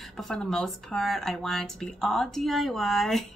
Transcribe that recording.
But for the most part, I want it to be all DIY.